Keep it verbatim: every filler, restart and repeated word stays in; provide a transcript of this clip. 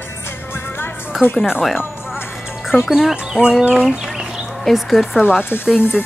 Coconut oil. Coconut oil is good for lots of things.